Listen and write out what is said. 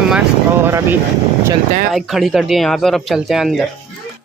मस्त। और अभी चलते हैं, बाइक खड़ी कर दी है यहाँ पे और अब चलते हैं अंदर।